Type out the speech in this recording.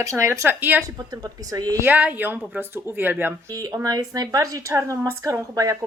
Najlepsza, najlepsza i ja się pod tym podpisuję. Ja ją po prostu uwielbiam. I ona jest najbardziej czarną maskarą chyba, jaką